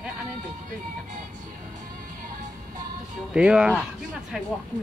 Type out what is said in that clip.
按呢卖120块。对啊。这马菜偌贵。